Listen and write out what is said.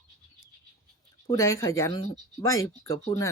ผู้ใดขยันไวก็ผู้นั้น